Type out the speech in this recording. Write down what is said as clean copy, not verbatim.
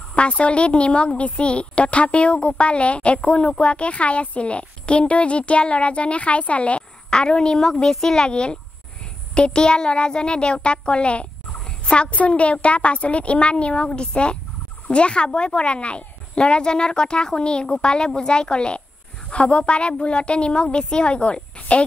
পাচলিত নিমখ বেছি, তথাপিও গোপালে একো নোকোৱাকে খাই আছিলে। কিন্তু যেতিয়া ল'ৰাজনে খাই চালে আৰু নিমখ বেছি লাগিল, তেতিয়া ল'ৰাজনে দেউতাক ক'লে, চাওকচোন দেউতা, পাচলিত ইমান নিমখ দিছে যে খাবই পৰা নাই। ল'ৰাজনৰ কথা শুনি গোপালে বুজাই ক'লে, হ'ব পাৰে ভুলতে নিমখ বেছি হৈ গ'ল। এই।